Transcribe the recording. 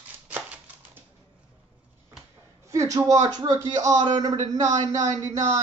Future Watch rookie auto number to 999.